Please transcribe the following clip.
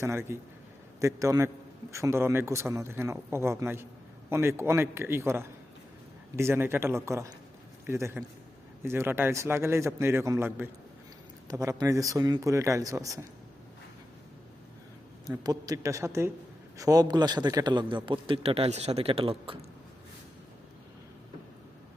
আর কি। দেখতে অনেক সুন্দর, অনেক গোছানো, দেখেন অভাব নাই, অনেক অনেক ই করা, ডিজাইনের ক্যাটালগ করা। এই যে দেখেন, এই যে ওরা টাইলস লাগালেই যে আপনি এরকম লাগবে। তারপর আপনার এই যে সুইমিং পুলের টাইলসও আছে, মানে প্রত্যেকটার সাথে, সবগুলোর সাথে ক্যাটালগ দেওয়া, প্রত্যেকটা টাইলসের সাথে ক্যাটালগ।